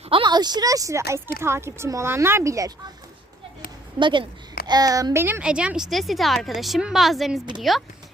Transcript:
Ama aşırı aşırı eski takipçim olanlar bilir. Bakın benim Ecem işte site arkadaşım. Bazılarınız biliyor.